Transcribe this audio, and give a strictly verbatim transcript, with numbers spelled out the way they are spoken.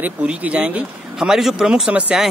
पूरी की जाएंगी। हमारी जो प्रमुख समस्याएं।